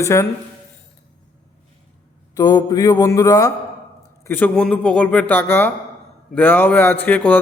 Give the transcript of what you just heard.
তো প্রিয় বন্ধুরা, কৃষক বন্ধু প্রকল্পের টাকা দেওয়া হবে আজকে। কোথা?